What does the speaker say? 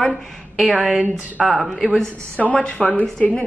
And it was so much fun. We stayed in an